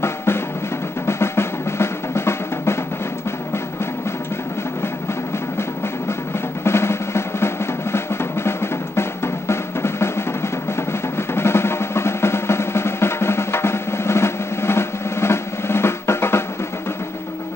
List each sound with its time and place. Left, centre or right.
0.0 s drum: left
1.0 s music: left
6.6 s drum: left